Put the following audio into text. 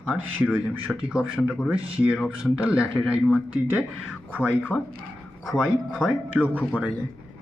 আর sierozem. সঠিক অপশানটা করবে সি এর অপশানটা, ল্যাটেরাইট মাটিতে খোয়াই ক্ষয় লক্ষ্য করা যায়।